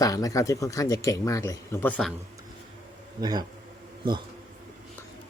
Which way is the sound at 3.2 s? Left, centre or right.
Centre.